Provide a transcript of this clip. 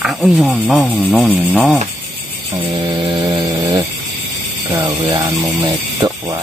Aku ngono ngono ngono. Gaweanmu medok wae.